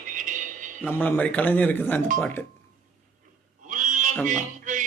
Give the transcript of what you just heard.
நம்மளை மாதிரி கலைஞருக்கு தான் இந்த பாட்டு. ஆமாம்.